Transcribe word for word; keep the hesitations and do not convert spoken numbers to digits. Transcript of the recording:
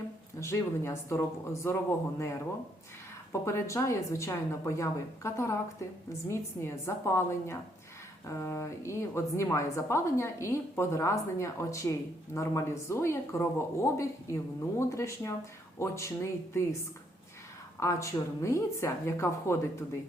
Живлення зорового нерву, попереджає, звичайно, появи катаракти, зміцнює запалення, і от знімає запалення і подразнення очей, нормалізує кровообіг і внутрішньоочний тиск. А чорниця, яка входить туди,